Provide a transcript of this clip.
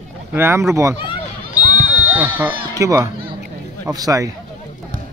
राम्रो बल, के भयो? अफसाइड।